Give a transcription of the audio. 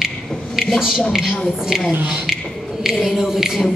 Let's show 'em how it's done. It ain't over till.